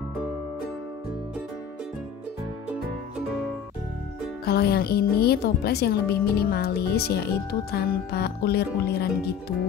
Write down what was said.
Kalau yang ini toples yang lebih minimalis, yaitu tanpa ulir-uliran gitu.